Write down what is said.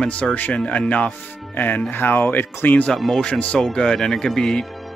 Insertion enough and how it cleans up motion so good, and it can be